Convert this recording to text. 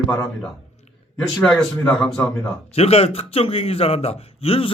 바랍니다. 열심히 하겠습니다. 감사합니다. 지금까지 특종 경기장한다. 윤.